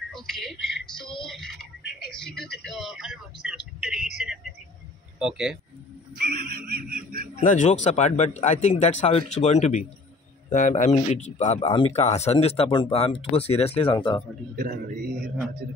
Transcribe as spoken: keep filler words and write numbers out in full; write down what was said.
Okay, so I'm texting you the, uh, on WhatsApp the rates and everything. Okay. ना, jokes apart, but I think that's how it's going to be. I mean, it's आमी का हांसन दिसता, पूण आमी तुका seriously सांगता.